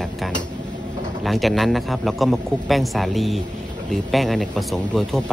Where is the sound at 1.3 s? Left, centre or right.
Centre.